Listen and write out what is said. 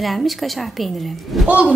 Rendelenmiş kaşar peyniri. Olgun.